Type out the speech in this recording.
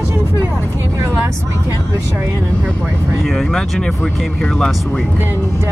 Imagine if we had came here last weekend with Cheyenne and her boyfriend. Yeah, imagine if we came here last week. Then